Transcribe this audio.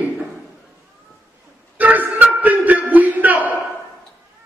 There is nothing that we know.